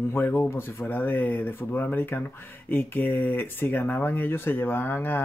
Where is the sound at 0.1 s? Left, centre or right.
Left.